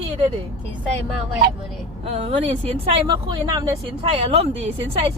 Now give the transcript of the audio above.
ทีเด้อดิ สินไส้มาไว้มื้อนี้ เออวันนี้สินไส้มาคุยนำเด้อสินไส้อารมณ์ดีสินไส้